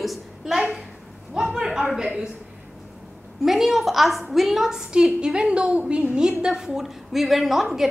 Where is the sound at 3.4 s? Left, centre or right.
Centre.